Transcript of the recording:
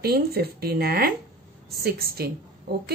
15 and 16. Okay.